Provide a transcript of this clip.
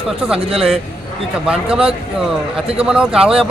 स्पष्ट सांगितलेलं आहे की बांधकामात अतिक्रमणावर कारवाई आपण.